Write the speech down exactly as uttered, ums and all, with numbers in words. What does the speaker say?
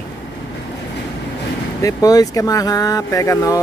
Depois que amarrar, pega nó.